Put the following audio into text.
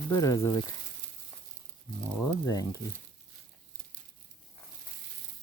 Березовик. Молоденький.